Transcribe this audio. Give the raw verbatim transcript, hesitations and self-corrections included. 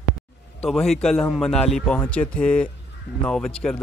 तो वही कल हम मनाली पहुँचे थे नौ बजकर।